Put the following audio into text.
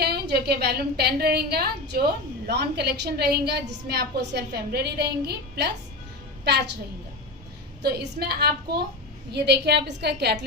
जो कि वॉल्यूम 10 रहेगा, जो लॉन कलेक्शन रहेगा, जिसमें आपको सेल्फ एम्ब्रॉयडरी रहेंगी प्लस पैच रहेगा। तो इसमें आपको ये देखिए आप इसका कैटलॉग।